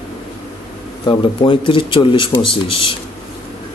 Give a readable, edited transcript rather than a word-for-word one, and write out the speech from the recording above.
তারপরে 35, 40, 25।